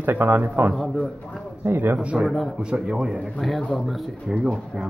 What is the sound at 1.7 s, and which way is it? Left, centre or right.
Speech, right.